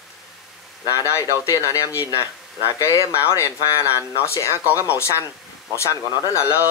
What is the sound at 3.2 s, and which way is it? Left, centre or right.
Speech, left.